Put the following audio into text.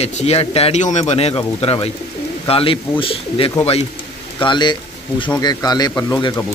अच्छी है, टैडियों में बने कबूतर है भाई। काली पूछ देखो भाई, काले पूछों के काले पल्लों के कबूतर।